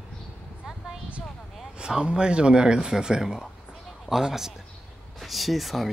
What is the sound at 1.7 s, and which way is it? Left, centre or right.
Speech, centre.